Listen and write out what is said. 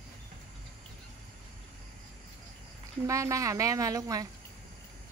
คุณบ้านมาหาแม่มาลูกมา